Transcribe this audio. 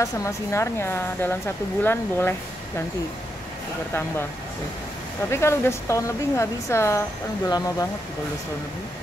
Sama sinarnya dalam 1 bulan boleh ganti, tukar tambah. Tapi kalau udah setahun lebih nggak bisa, kan udah lama banget kalau udah setahun lebih.